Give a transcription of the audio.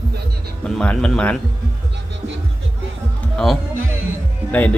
มันหมานมันหมาน เอา ได้